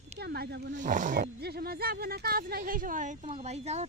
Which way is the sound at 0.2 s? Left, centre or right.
Right.